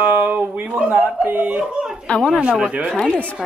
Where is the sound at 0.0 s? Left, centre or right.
Right.